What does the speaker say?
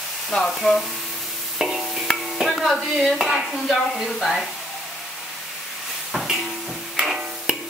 老抽，翻炒均匀，放葱姜、茴子白。